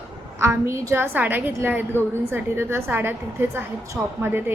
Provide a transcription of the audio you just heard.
आम्ही ज्या साड्या घेतल्या आहेत गौरींसाठी, तर त्या साड्या तिथेच आहेत शॉपमध्ये. ते.